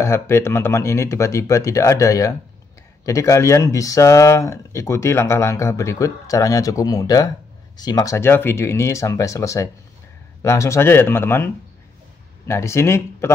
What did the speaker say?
HP teman-teman ini tiba-tiba tidak ada ya. Jadi kalian bisa ikuti langkah-langkah berikut, caranya cukup mudah. Simak saja video ini sampai selesai. Langsung saja ya teman-teman. Nah, di sini